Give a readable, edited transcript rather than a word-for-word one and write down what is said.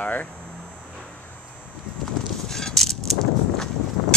Are.